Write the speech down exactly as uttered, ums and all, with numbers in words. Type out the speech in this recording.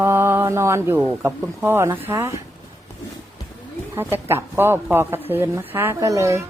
นอนอยู่กับคุณพ่อนะคะ ถ้าจะกลับก็พอกระเทินนะคะ ก็เลย